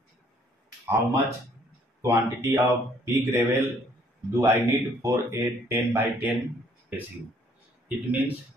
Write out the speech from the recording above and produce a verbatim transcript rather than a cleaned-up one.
How much quantity of pea gravel do I need for a ten by ten patio? It means